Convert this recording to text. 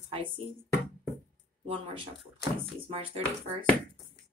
Pisces. One more shuffle, Pisces. March 31st.